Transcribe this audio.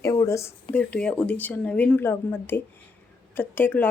एवढंच. भेटूया उद्याच्या नवीन व्लॉगमध्ये. प्रत्येक व्लॉग.